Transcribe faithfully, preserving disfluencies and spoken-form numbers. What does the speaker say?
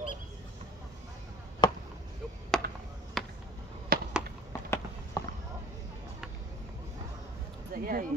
Yeah.